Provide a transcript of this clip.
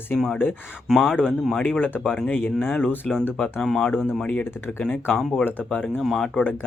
மாடு வந்து மடி வளத்தை பாருங்கள், என்ன லூஸில் வந்து பார்த்தோன்னா மாடு வந்து மடி எடுத்துகிட்டு இருக்குன்னு. காம்பு வளத்தை பாருங்கள், மாட்டோட.